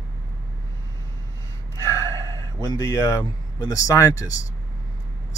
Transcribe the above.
When the scientists,